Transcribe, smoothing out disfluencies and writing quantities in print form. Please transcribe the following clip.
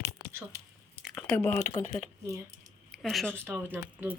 Що? Так багато конфет. Ні. А що? Що ставить на, ну,